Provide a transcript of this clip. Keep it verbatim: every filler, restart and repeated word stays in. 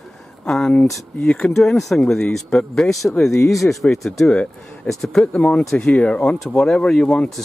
And you can do anything with these, but basically the easiest way to do it is to put them onto here, onto whatever you want to.